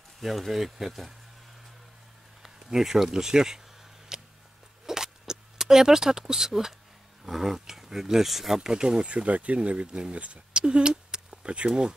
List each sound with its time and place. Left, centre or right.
0.2 s speech: centre
2.4 s a sound: centre
3.1 s speech: centre
4.1 s tick-tock: centre
4.8 s a sound: centre
7.2 s speech: centre
8.6 s speech: centre